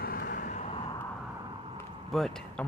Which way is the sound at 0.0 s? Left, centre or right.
Left.